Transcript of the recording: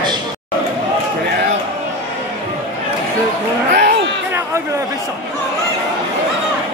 Get it out. Get out over there, Vissa.